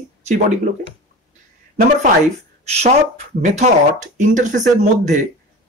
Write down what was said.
সেই বডিগুলোকে। নাম্বার 5, সব মেথড ইন্টারফেসের মধ্যে।